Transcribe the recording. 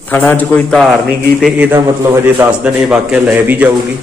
تھناں چ کوئی دھار نہیں گئی تے ایہدا مطلب ہجے 10 دن ایہہ واقعہ لے وی جاؤ گی۔